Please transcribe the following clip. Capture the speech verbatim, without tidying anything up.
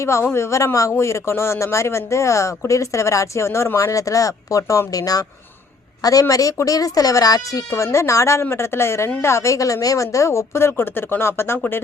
தெளிவாகவும் விவரமாகவும் இருக்கணும். அந்த மாதிரி வந்து குடியரசுத் தலைவர் ஆட்சியை வந்து ஒரு மாநிலத்தில் போட்டோம் அப்படின்னா. அதே மாதிரி குடியரசுத் தலைவர் ஆட்சிக்கு வந்து நாடாளுமன்றத்தில் ரெண்டு அவைகளுமே வந்து ஒப்புதல் கொடுத்துருக்கணும். அப்போ தான் குடியரசு.